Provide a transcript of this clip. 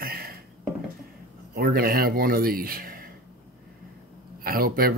We're going to have one of these. I hope